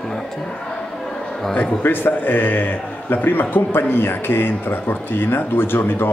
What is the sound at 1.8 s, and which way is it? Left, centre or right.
A man's voice, left.